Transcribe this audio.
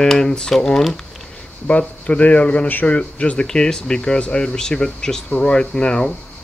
And so on. But today I'm gonna show you just the case because I received it just right now.